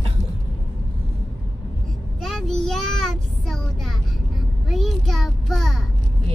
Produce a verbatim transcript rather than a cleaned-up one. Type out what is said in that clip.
Daddy, yeah, soda. But he's got butt.